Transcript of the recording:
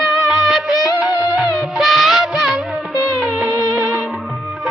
নদী।